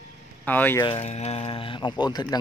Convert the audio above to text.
ហើយបងប្អូនធ្វើដឹង។